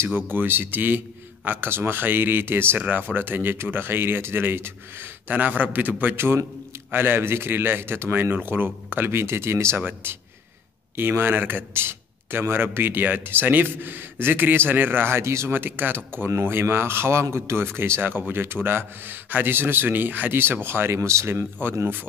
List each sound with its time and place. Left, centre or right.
0.0 s a man's voice: right
5.3 s a man's voice: right
6.1 s a man's voice: right
9.8 s a man's voice: right
15.5 s a man's voice: right
21.5 s a man's voice: right